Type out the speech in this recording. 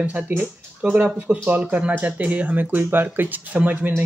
आती है, तो अगर आप उसको सॉल्व करना चाहते हैं, हमें कोई बार कुछ समझ में नहीं।